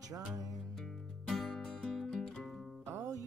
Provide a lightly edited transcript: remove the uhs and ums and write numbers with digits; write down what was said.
Trying. All you.